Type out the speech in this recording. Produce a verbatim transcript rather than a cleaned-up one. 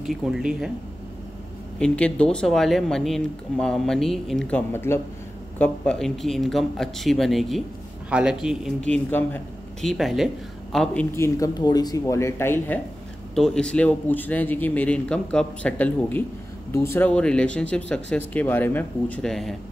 की कुंडली है। इनके दो सवाल है, money money income, मतलब कब इनकी इनकम अच्छी बनेगी। हालांकि इनकी इनकम थी पहले, अब इनकी इनकम थोड़ी सी वॉलेटाइल है, तो इसलिए वो पूछ रहे हैं जी कि मेरी इनकम कब सेटल होगी। दूसरा, वो रिलेशनशिप सक्सेस के बारे में पूछ रहे हैं।